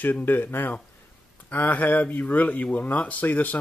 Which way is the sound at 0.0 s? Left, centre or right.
Left.